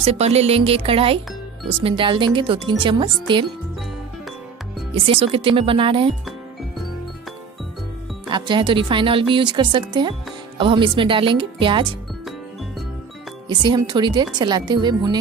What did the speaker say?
सबसे पहले लेंगे एक कढ़ाई, उसमें डाल देंगे 2-3 चम्मच तेल। इसे सरसों के तेल में बना रहे हैं, आप चाहे तो रिफाइन ऑयल भी यूज कर सकते हैं। अब हम इसमें डालेंगे प्याज। इसे हम थोड़ी देर चलाते हुए भूनेंगे।